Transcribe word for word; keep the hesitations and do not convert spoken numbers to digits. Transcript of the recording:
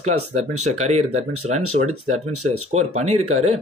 Class that means career that means runs அடிச்சு that means score பண்ணியிருக்காரு.